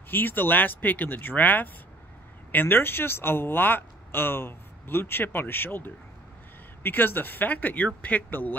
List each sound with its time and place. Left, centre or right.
0.1 s speech: left